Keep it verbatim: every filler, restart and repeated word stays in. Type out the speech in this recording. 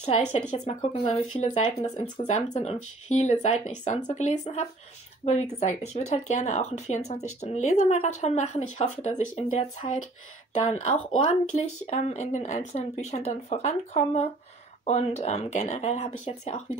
Vielleicht hätte ich jetzt mal gucken sollen, wie viele Seiten das insgesamt sind und wie viele Seiten ich sonst so gelesen habe. Aber wie gesagt, ich würde halt gerne auch einen vierundzwanzig Stunden Lesemarathon machen. Ich hoffe, dass ich in der Zeit dann auch ordentlich ähm, in den einzelnen Büchern dann vorankomme. Und ähm, generell habe ich jetzt ja auch wieder